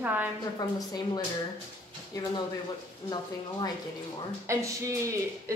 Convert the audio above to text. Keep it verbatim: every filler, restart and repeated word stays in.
Time. They're from the same litter, even though they look nothing alike anymore. And she